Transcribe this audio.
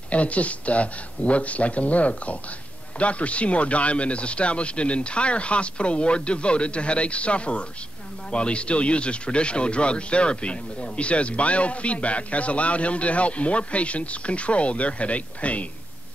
And it just works like a miracle. Dr. Seymour Diamond has established an entire hospital ward devoted to headache sufferers. While he still uses traditional drug therapy, he says biofeedback has allowed him to help more patients control their headache pain.